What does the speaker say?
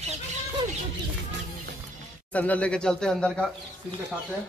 अंदर लेके चलते हैं, अंदर का सीन दिखाते हैं।